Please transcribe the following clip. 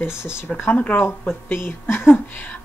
This is Super Comic Girl with the